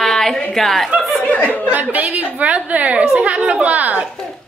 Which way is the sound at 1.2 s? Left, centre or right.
Left.